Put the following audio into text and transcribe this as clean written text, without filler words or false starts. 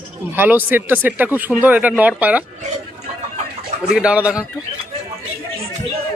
ভালো সেটটা খুব সুন্দর। এটা নর পায়রা। ওদিকে ডানা দেখা একটু।